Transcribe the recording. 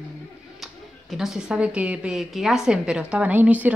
Que no se sabe qué hacen, pero estaban ahí, no hicieron.